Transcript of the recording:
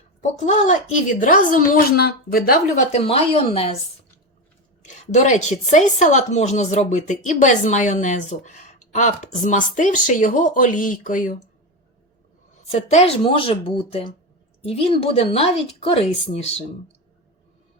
Поклала і відразу можна видавлювати майонез. До речі, цей салат можна зробити і без майонезу, а змастивши його олійкою. Це теж може бути. І він буде навіть кориснішим.